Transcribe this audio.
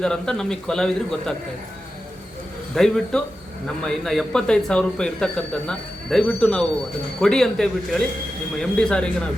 ಅಂತ ನಮಗೆ ಕಲಾವಿದ್ರಿಗೆ ಗೊತ್ತಾಗ್ತಾ ಇದೆ. ದಯವಿಟ್ಟು ನಮ್ಮ ಇನ್ನು 75,000 ರೂಪಾಯಿ ಇರ್ತಕ್ಕಂಥದ್ದನ್ನ ದಯವಿಟ್ಟು ನಾವು ಅದನ್ನು ಕೊಡಿ ಅಂತ ಹೇಳ್ಬಿಟ್ಟು ಹೇಳಿ ನಿಮ್ಮ MD ಸಾರಿಗೆ ನಾವು.